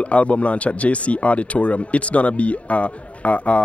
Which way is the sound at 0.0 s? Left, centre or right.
Left.